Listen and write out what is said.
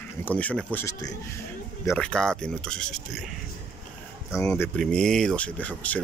En condiciones pues de rescate, ¿no? Entonces están deprimidos, se